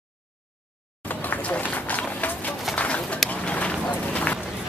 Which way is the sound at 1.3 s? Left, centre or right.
Left.